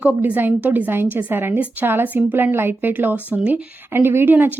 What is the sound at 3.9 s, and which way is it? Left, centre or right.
Speech, right.